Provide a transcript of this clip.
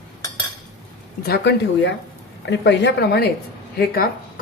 झाकण ठेवूया आणि पहिल्याप्रमाणेच हे काम.